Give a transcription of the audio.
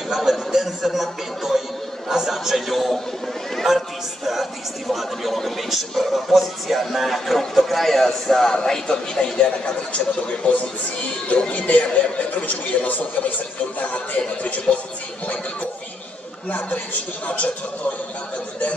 Velvet Dancer na petoj, na začelju Artisti Vlada Milojević, prva pozicija na krug do kraja za Rajton Mina i Dejana Katlića na drugoj poziciji, drugi Dejan Petrović koji je na sulkama i sredinu na D na trećoj poziciji Black Coffee, na četvrtoj Velvet Dancer.